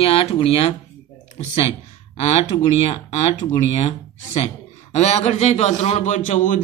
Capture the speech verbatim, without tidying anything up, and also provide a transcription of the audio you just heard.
આઠ ગુણ્યા સાઠ, આઠ ગુણ્યા આઠ ગુણ્યા સાઠ. હવે આગળ જઈએ તો આ ત્રણ પોઈન્ટ ચૌદ.